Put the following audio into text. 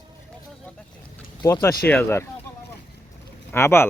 85,000। আবাল।